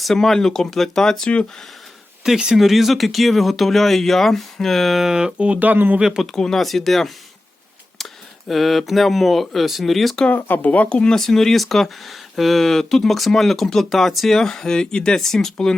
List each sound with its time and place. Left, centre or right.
0.0 s speech: centre
2.2 s speech: centre
5.0 s speech: centre
5.5 s speech: right
6.0 s speech: centre
6.2 s speech: centre
8.4 s speech: centre
10.2 s speech: left
11.1 s speech: centre
14.3 s speech: centre